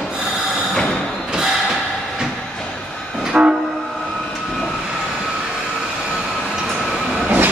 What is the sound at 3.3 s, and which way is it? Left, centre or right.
Train, right.